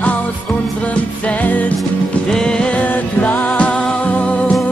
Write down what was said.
Aus unserem Zelt der Clown.